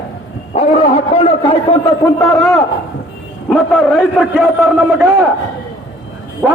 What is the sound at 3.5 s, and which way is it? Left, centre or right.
A man's voice, centre.